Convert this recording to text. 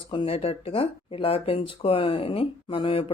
పోసుకునేటట్టుగా ఇలా పెంచుకొని మనం.